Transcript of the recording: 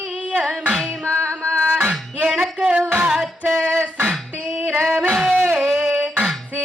மாமா எனக்கு வாச்ச சித்திரமே.